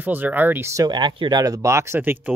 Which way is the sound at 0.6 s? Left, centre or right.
Right.